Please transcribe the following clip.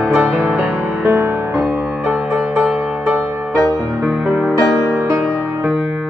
(no speech)